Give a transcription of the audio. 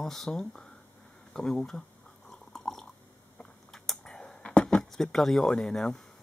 Song. Got me water. It's a bit bloody hot in here now.